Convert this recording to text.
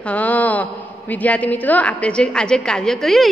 હા વિદ્યાર્થી મિત્રો, આપણે જે આજે કાર્ય કરી